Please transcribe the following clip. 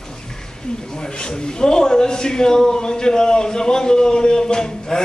Mo era sì mia mamma Angela Rosa, quanto la voleva bene.